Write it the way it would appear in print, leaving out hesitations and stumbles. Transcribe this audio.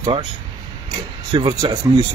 16 09 78.